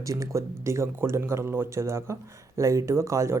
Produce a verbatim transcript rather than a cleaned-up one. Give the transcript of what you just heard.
బజ్జీని కొద్దిగా గోల్డెన్ కలర్లో వచ్చేదాకా లైట్గా కాల్.